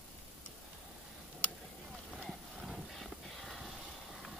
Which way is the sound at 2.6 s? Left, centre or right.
Centre.